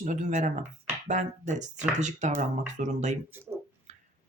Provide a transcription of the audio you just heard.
Ödün veremem. Ben de stratejik davranmak zorundayım.